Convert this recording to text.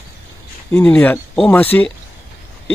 Ini lihat. Oh, masih.